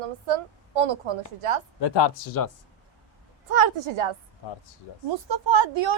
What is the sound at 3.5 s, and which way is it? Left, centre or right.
Speech, right.